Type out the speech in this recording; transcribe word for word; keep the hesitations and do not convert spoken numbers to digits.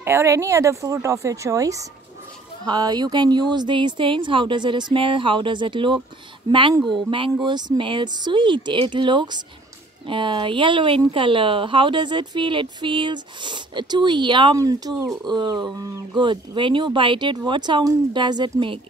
or any other fruit of your choice. Uh, you can use these things. How does it smell? How does it look? Mango. Mango smells sweet. It looks uh, yellow in color. How does it feel? It feels too yum, too um, good. When you bite it, what sound does it make?